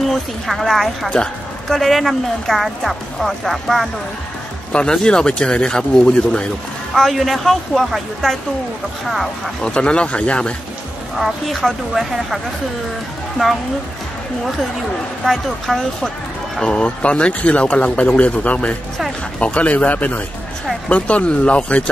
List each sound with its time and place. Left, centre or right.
0.0 s a woman's voice: centre
4.7 s speech: centre
6.9 s speech: centre
9.6 s a man's voice: centre
11.1 s speech: centre
15.2 s speech: centre
16.6 s a man's voice: centre